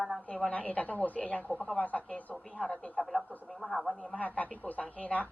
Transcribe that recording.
Devānaṃ etadahosi: Ayaṃ kho bhagavā sakkesu viharati kapilavatthusmiṃ mahāvane mahatā bhikkhusaṅghena